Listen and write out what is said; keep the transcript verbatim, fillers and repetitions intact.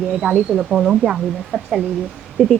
တယ်ဒါလေးဆိုလို့ဘောလုံးပြောင်လေးနဲ့ဆက်ဖြတ်လေးတွေတိတိ။